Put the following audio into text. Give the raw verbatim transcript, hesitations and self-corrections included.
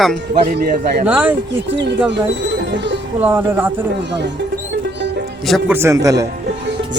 বাড়ি নিয়ে জায়গা। নাই, কিছু ইনকাম নাই, পোলা মানে রাতের উপর কামাই। হিসাব করছেন তাহলে?